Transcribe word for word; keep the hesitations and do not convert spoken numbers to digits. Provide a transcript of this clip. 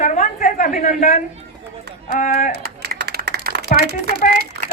सर्वांचेच Abhinandan. Participate.